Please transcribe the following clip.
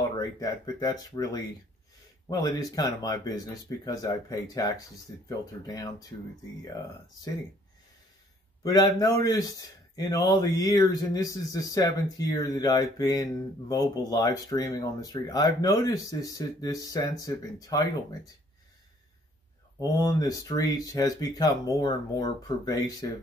Tolerate that, but that's really, well, it is kind of my business because I pay taxes that filter down to the city. But I've noticed in all the years, and this is the seventh year that I've been mobile live streaming on the street, I've noticed this sense of entitlement on the streets has become more and more pervasive.